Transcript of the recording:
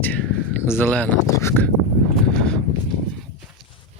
Зелена трошки.